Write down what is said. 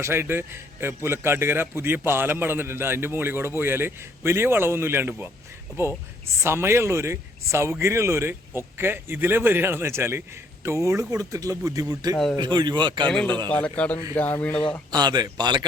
വർഷമായിട്ട് പുലക്കാട്ടുകര പുതിയ പാലം പടന്നിട്ടുണ്ട്. അതിന്റെ മുകളിൽ കൂടെ പോയാൽ വലിയ വളവൊന്നും ഇല്ലാണ്ട് പോവാം. അപ്പോൾ സമയമുള്ളവർ സൗകര്യമുള്ളവർ ഒക്കെ ഇതിലെ വരികയാണെന്ന് വെച്ചാൽ ടോള് കൊടുത്തിട്ടുള്ള ബുദ്ധിമുട്ട് ഒഴിവാക്കാന്നുള്ളതാണ്. പാലക്കാടൻ ഗ്രാമീണത. അതെ, പാലക്കാട്.